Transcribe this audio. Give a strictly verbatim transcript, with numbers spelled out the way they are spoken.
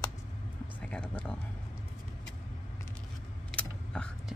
Oops, I got a little, ugh, didn't